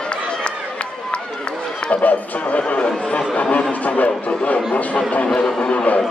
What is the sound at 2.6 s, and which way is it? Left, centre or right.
Speech, left.